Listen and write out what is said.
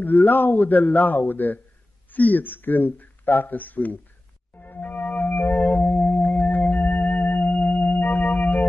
Laudă, laudă, ție-ți cânt, Tată Sfânt.